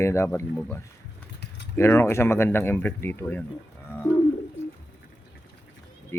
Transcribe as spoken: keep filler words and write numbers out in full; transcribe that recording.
Dapat lumabas. Meron ako isang magandang embrek dito. Ayan, oh. Ah,